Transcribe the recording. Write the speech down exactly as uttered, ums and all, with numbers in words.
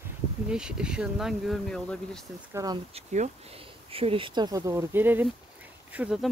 Güneş ışığından görmüyor olabilirsiniz. Karanlık çıkıyor. Şöyle şu tarafa doğru gelelim. Şurada da